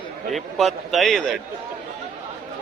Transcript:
25.